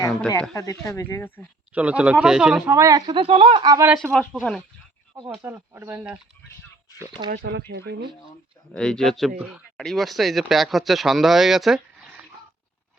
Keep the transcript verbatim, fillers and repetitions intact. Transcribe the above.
এখন একটা দেড়টা বেজে গেছে। সবাই চলো চলো খেয়ে এসে নি। চলো, সবাই একসাথে চলো, আবার এসে বসবো ওখানে। ও চলো, ওর বান্দা সবাই চলো খেয়ে দিই। এই যে হচ্ছে গাড়ি বসছে, এই যে প্যাক হচ্ছে, সন্ধ্যা হয়ে গেছে।